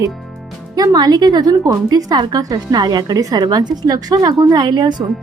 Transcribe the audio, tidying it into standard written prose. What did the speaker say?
या मालिकेत अजून कोणती स्टारकास्ट असणार याकडे सर्वांचेच लक्ष लागून राहिले असून.